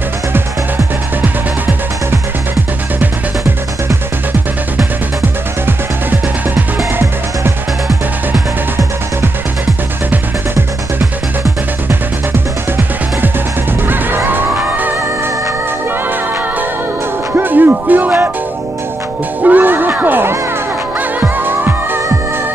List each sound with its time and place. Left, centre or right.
1.2 s music: right
5.7 s music: right
13.8 s music: right
17.4 s music: right
19.4 s music: right